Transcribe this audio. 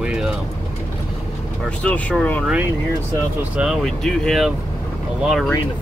We are still short on rain here in southwest Iowa. We do have a lot of rain to